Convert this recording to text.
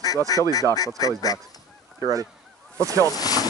Let's kill these ducks. Let's kill these ducks. Get ready. Let's kill them.